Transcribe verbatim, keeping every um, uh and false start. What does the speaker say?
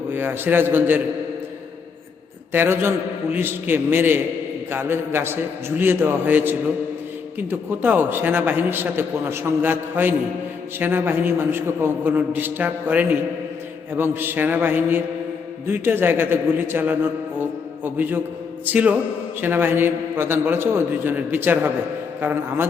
সিরাজগঞ্জের তেরো জন পুলিশকে মেরে গালে গাছে ঝুলিয়ে দেওয়া হয়েছিল, কিন্তু কোথাও সেনাবাহিনীর সাথে কোনো সংঘাত হয়নি। সেনাবাহিনী মানুষকে কোনো ডিস্টার্ব করেনি এবং সেনাবাহিনীর দুইটা জায়গাতে গুলি চালানোর অভিযোগ ছিল। সেনাবাহিনীর প্রধান বলেছে ওই দুইজনের বিচার হবে, কারণ আমাদের।